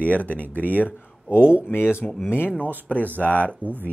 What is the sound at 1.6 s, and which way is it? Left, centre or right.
Speech, left.